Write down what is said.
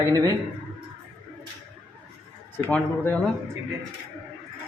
লাগিয়ে নেবে। সে পয়েন্টগুলো কোথায় গেল?